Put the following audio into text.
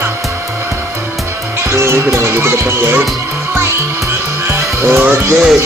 Oke, kita maju ke depan guys. Oke.